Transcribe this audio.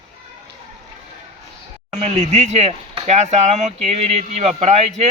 અમે લીધી છે કે આ શાળામાં કેવી રીતે વપરાય છે.